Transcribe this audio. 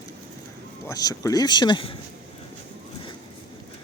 Площа Колівщини.